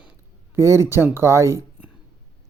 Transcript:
பேரிச்சங்காய்.